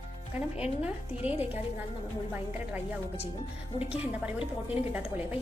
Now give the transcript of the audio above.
കാരണം എണ്ണ തീരെ തേക്കാതിരുന്നാലും നമ്മൾ മുടി ഭയങ്കര ഡ്രൈ ആവുകയൊക്കെ ചെയ്യും. മുടിക്ക് എന്താ പറയുക, ഒരു പ്രോട്ടീനും കിട്ടാത്ത പോലെ. അപ്പോൾ.